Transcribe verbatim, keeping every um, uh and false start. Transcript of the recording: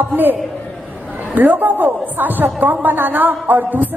अपने लोगों को शासक कौम बनाना और दूसरा।